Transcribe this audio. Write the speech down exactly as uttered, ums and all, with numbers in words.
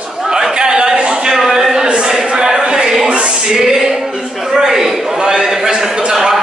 Okay, ladies and gentlemen, the second round of peace in three. Although the president puts up one.